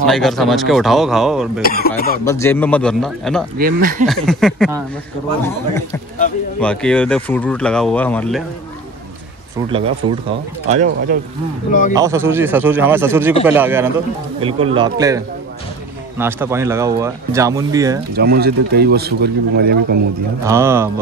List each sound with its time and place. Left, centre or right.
0.0 s speech: centre
1.6 s speech: left
2.2 s speech: centre
3.5 s speech: right
4.0 s a man's voice: centre
9.7 s speech: centre
11.9 s speech: centre
18.1 s speech: right
20.4 s speech: centre